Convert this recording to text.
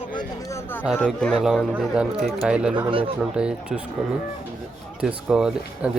ఆరోగ్యం ఎలా ఉంది, దానికి కాయలు కూడా ఎట్లుంటాయి చూసుకొని తీసుకోవాలి. అది.